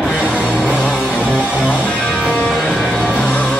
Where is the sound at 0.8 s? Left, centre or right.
Centre.